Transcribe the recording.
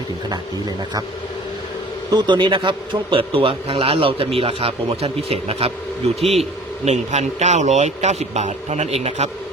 ถึงขนาดนี้เลยนะครับ ตู้ตัวนี้นะครับ ช่วงเปิดตัวทางร้านเราจะมีราคาโปรโมชั่นพิเศษนะครับ อยู่ที่ 1,990 บาท เท่านั้นเองนะครับ